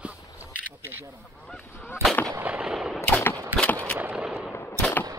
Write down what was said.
Okay, get him.